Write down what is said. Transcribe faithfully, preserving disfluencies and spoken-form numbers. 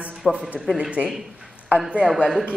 Profitability, and there we're looking.